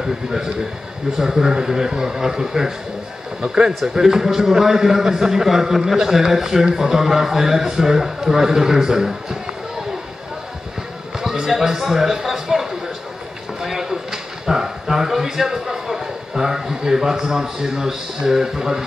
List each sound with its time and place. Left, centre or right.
0.0 s a man's voice: centre
11.4 s a man's voice: centre
13.6 s a sound: centre